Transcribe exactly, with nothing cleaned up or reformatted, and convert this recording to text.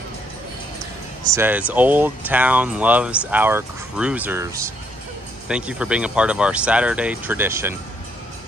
Says, Old Town loves our cruisers. Thank you for being a part of our Saturday tradition.